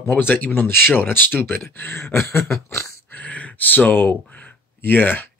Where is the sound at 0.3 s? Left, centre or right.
Left.